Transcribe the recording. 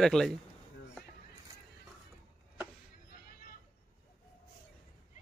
रख लीजिए।